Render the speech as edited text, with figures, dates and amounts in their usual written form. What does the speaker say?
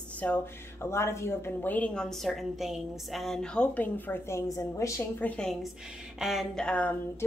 So a lot of you have been waiting on certain things and hoping for things and wishing for things and